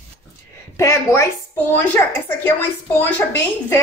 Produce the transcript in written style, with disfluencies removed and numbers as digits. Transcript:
Pego a esponja, essa aqui é uma esponja bem